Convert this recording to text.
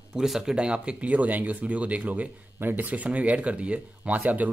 पूरे circuit diagram आपके clear हो जाएंगे, उस वीडियो को देख लोगे, मैंने डिस्क्रिप्शन में भी ऐड कर दी है, वहाँ से आप जरूर।